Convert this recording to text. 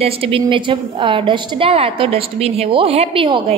Dustbin में जब dust डाला तो डस्टबिन है वो हैप्पी हो गए।